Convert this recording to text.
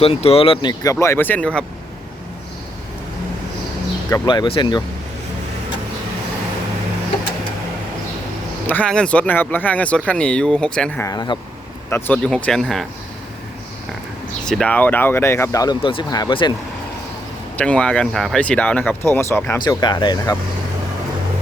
ส่วนตัวรถนี่เกือบ100%อยู่ครับ เกือบ100%อยู่ ราคาเงินสดนะครับ ราคาเงินสดคันนี้อยู่650,000นะครับ ตัดสดอยู่650,000สีดาวดาวก็ได้ครับ ดาวเริ่มต้น15%จังหวะกันถ้าไผสีดาวนะครับ โทรมาสอบถามเซลกาได้นะครับ